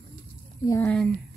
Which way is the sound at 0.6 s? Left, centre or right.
Centre.